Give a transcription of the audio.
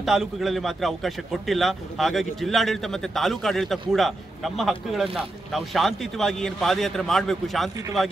ತಾಲೂಕುಗಳಲ್ಲಿ ಮಾತ್ರ ಅವಕಾಶ ಕೊಟ್ಟಿಲ್ಲ. ಹಾಗಾಗಿ ಜಿಲ್ಲಾಡಳಿತ ಮತ್ತು ತಾಲೂಕಾಡಳಿತ ಕೂಡ ನಮ್ಮ ಹಕ್ಕುಗಳನ್ನು ನಾವು ಶಾಂತಿಯುತವಾಗಿ ಏನು ಪಾದಯಾತ್ರೆ ಮಾಡಬೇಕು, ಶಾಂತಿಯುತವಾಗಿ.